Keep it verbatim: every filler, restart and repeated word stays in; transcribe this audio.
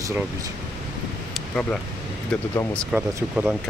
Zrobić. Dobra, idę do domu składać układankę.